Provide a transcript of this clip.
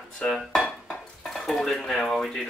Cool in now while we do.